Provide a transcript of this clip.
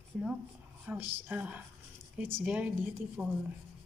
Look how it's very beautiful.